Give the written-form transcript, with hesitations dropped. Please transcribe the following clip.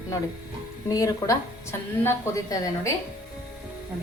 ನೋಡಿ, ನೀರು ಕೂಡ ಚೆನ್ನಾಗಿ ಕುದೀತಾ ಇದೆ ನೋಡಿ. ನೋಡಿ.